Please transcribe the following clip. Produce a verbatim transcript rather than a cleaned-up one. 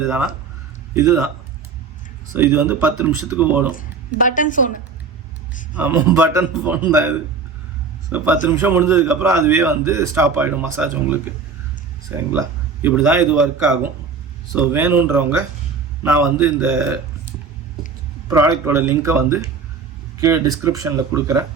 இதுதானா? இதுதான். ஸோ இது வந்து பத்து நிமிஷத்துக்கு ஓடும். Button phone. ஆமாம், பட்டன் ஃபோன் தான் இது. ஸோ பத்து நிமிஷம் முடிஞ்சதுக்கப்புறம் அதுவே வந்து ஸ்டாப் ஆகிடும் மசாஜ் உங்களுக்கு. சரிங்களா? இப்படி தான் இது ஒர்க் ஆகும். ஸோ வேணுன்றவங்க நான் வந்து இந்த ப்ராடக்டோட லிங்க்கை வந்து கீழே டிஸ்கிரிப்ஷனில் கொடுக்குறேன்.